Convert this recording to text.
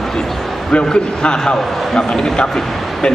เร็วขึ้นอีก 5 เท่าครับอันนี้เป็นกราฟิกเป็น